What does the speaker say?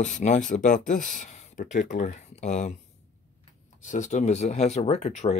What's nice about this particular system is it has a record tray.